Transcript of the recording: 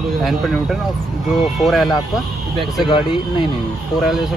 N पर Newton. और जो 4L आपका जैसे गाड़ी नहीं 4L जैसे।